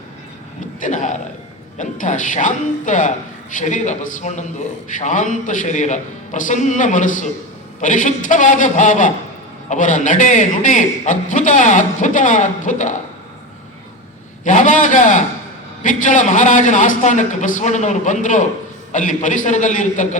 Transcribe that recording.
ಮುತ್ತಿನ ಹಾರ. ಎಂಥ ಶಾಂತ ಶರೀರ ಬಸವಣ್ಣಂದು, ಶಾಂತ ಶರೀರ, ಪ್ರಸನ್ನ ಮನಸ್ಸು, ಪರಿಶುದ್ಧವಾದ ಭಾವ, ಅವರ ನಡೆ ನುಡಿ ಅದ್ಭುತ ಅದ್ಭುತ ಅದ್ಭುತ. ಯಾವಾಗ ಬಿಜ್ಜಳ ಮಹಾರಾಜನ ಆಸ್ಥಾನಕ್ಕೆ ಬಸವಣ್ಣನವರು ಬಂದ್ರು, ಅಲ್ಲಿ ಪರಿಸರದಲ್ಲಿ ಇರ್ತಕ್ಕಂಥ.